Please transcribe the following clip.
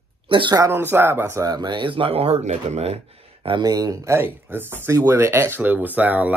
Let's try it on the side-by-side, man. It's not gonna hurt nothing, man. I mean, hey, let's see what it actually would sound like.